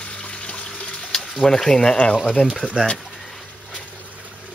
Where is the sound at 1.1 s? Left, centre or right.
Centre.